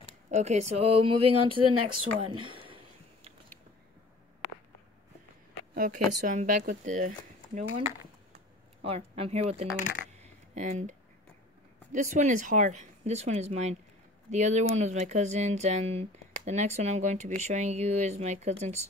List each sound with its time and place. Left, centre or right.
0.6 s speech: right
1.3 s speech: right
2.3 s a sound: right
5.8 s speech: right
8.8 s speech: right
10.2 s a sound: right
11.9 s speech: right